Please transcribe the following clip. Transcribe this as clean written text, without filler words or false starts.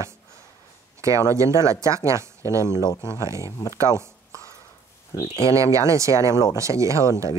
Keo nó dính rất là chắc nha, cho nên mình lột nó phải mất công. Anh em dán lên xe anh em lột nó sẽ dễ hơn, tại vì.